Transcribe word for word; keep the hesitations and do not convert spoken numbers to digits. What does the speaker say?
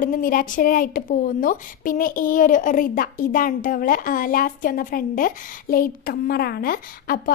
ഇവിടുന്ന് നിരാക്ഷരരായിട്ട് പോകുന്നു. പിന്നെ ഈ ഒരു റിത, ഇതാണ് കേട്ടോ അവള് ലാസ്റ്റ് വന്ന ഫ്രണ്ട്, ലേറ്റ് കമ്മറാണ്. അപ്പോൾ.